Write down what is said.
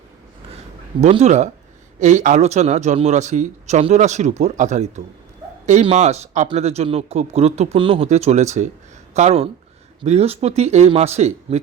বন্ধুরা, এই আলোচনা জন্মরাশি চন্দ্ররাশির উপর আধারিত। এই মাস আপনাদের জন্য খুব গুরুত্বপূর্ণ হতে চলেছে, কারণ বৃহস্পতি এই মাসে।